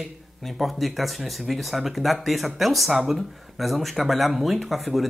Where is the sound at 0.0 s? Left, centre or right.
Centre.